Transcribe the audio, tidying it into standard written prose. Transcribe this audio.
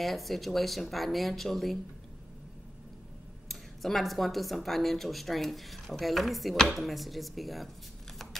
Situation financially. Somebody's going through some financial strain. Okay, let me see what other messages we got.